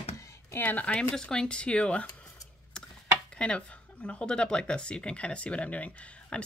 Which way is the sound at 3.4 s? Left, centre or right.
Centre.